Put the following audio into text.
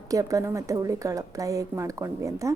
ಅಕ್ಕಿ ಹಪ್ಪಳನೂ ಮತ್ತು ಹುರುಳಿಕಾಳು ಹಪ್ಪಳ ಹೇಗೆ ಮಾಡ್ಕೊಂಡ್ವಿ ಅಂತ.